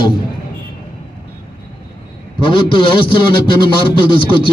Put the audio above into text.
ప్రభుత్వ వ్యవస్థలోనే పెను మార్పులు తీసుకొచ్చి.